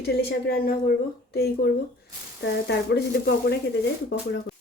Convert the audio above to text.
চিটালি শাক রান্না করবো, তো এই করবো। তারপরে যদি পকোড়া খেতে যাই তো পকোড়া।